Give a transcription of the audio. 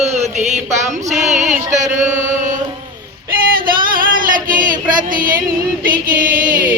దీపం సిస్టరు, పేదోళ్ళకి ప్రతి ఇంటికి.